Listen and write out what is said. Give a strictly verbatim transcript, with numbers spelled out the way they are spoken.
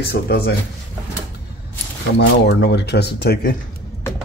So it doesn't come out or nobody tries to take it.